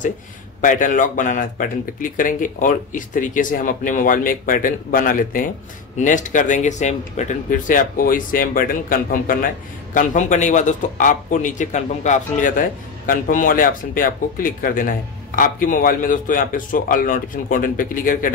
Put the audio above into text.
से pattern lock बनाना है, pattern पे क्लिक करेंगे और इस तरीके से हम अपने मोबाइल में एक पैटर्न बना लेते हैं। नेक्स्ट कर देंगे सेम पैटर्न, फिर से आपको वही same pattern confirm करना है। कंफर्म करने के बाद दोस्तों आपको नीचे कंफर्म का ऑप्शन मिल जाता है, कंफर्म वाले ऑप्शन पे आपको क्लिक कर देना है। आपके मोबाइल में दोस्तों यहाँ पे show all notification content पे क्लिक करके।